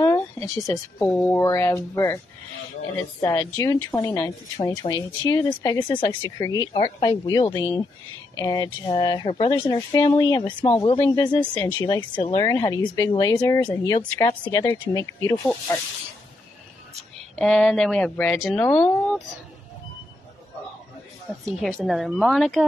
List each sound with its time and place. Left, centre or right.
0.0 s speech: centre
17.4 s speech: centre
21.5 s speech: centre